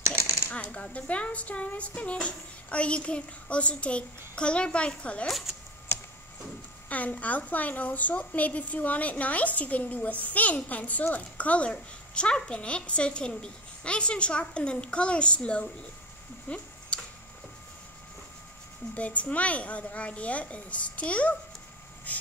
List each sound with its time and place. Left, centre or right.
0.5 s a woman's voice: centre
6.9 s a woman's voice: left
16.4 s a sound: centre
18.9 s a woman's voice: centre
22.1 s vehicle: left